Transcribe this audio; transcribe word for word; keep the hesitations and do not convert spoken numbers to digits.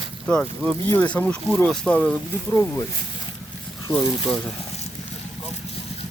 Так, об'їли, саму шкуру оставили, буду пробувати. Що він каже?